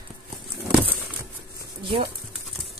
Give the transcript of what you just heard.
Yep.